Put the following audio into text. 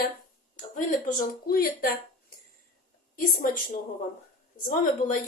Ви не пожалкуєте. І смачного вам! З вами була